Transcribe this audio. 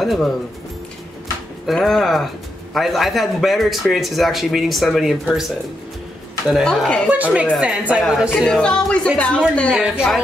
Of them. Yeah. I've had better experiences actually meeting somebody in person than I have. Okay. Which makes sense, I would assume. It's always about more natural.